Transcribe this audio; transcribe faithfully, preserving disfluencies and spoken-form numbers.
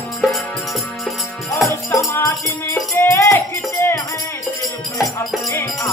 और समाज में देखते हैं सिर्फ अपने।